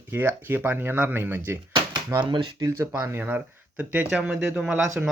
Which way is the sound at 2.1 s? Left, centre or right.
Right.